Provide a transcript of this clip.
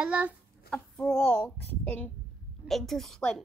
I love frogs and to swim.